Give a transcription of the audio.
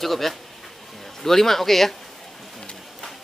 Cukup ya? 25 oke ya.